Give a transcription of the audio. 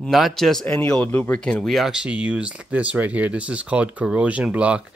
Not just any old lubricant. We actually use this right here. This is called CorrosionBlock.